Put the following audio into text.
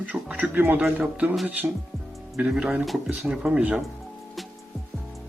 Çok küçük bir model yaptığımız için birebir aynı kopyasını yapamayacağım.